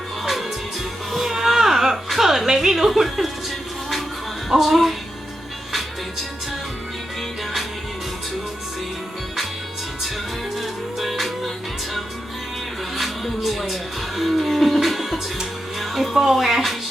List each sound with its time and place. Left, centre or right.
1.1 s a sound: centre
4.4 s music: centre
10.6 s music: centre
13.0 s music: centre
15.8 s speech: centre